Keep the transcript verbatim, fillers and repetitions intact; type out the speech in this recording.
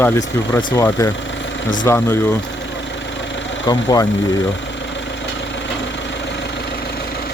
Далі співпрацювати з даною компанією.